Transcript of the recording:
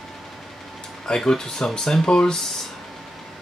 I go to some samples.